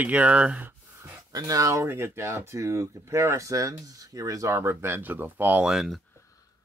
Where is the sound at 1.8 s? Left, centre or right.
Right.